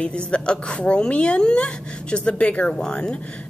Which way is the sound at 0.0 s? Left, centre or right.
Centre.